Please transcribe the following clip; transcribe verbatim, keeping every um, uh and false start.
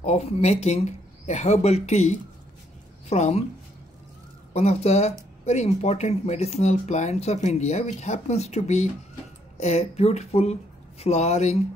Of making a herbal tea from one of the very important medicinal plants of India, which happens to be a beautiful flowering.